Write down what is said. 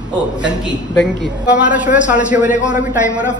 ओ डंकी। डंकी। तो हमारा शो है 6:30 बजे का और अभी टाइम हो रहा है।